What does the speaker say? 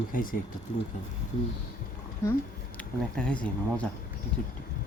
খাইছি একটা, তুমি খাই। হুম। আমি একটা খাইছি, মজা খিচুড়ি।